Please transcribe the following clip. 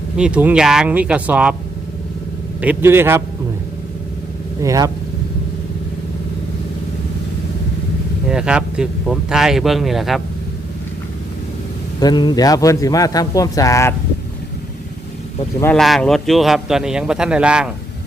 มีถุงยางมีกระสอบ ติดอยู่ด้วยครับ นี่ครับ นี่นะครับที่ผมถ่ายให้เบิ้งนี่แหละครับ เพิ่นเดี๋ยวเพิ่นสิมาทำความสะอาด เพิ่นสิมาล้างรถอยู่ครับ ตอนนี้ยังบ่ทันได้ล้าง